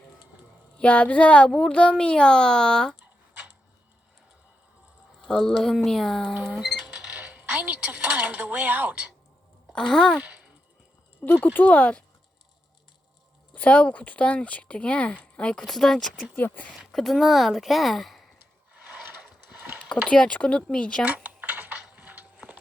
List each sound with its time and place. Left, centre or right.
0.8 s speech: centre
3.0 s a sound: centre
5.2 s speech: centre
7.1 s speech: right
9.7 s speech: centre
10.2 s a sound: centre
11.4 s speech: left
13.5 s speech: left; by 16.2 s centre
16.3 s speech: left
16.7 s speech: centre
18.7 s a sound: centre
19.9 s speech: centre
21.2 s typing: centre
21.9 s music: right